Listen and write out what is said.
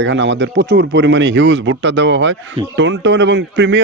এখানে আমাদের প্রচুর পরিমাণে হিউজ ভুট্টা দেওয়া হয়, টোন এবং প্রিমিয়াম।